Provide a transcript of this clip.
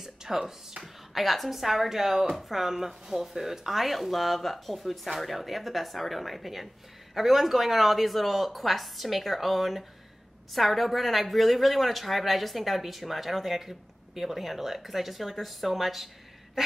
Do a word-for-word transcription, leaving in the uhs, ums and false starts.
Toast. I got some sourdough from Whole Foods. I love Whole Foods sourdough. They have the best sourdough in my opinion. Everyone's going on all these little quests to make their own sourdough bread, and I really, really wanna try, but I just think that would be too much. I don't think I could be able to handle it because I just feel like there's so much that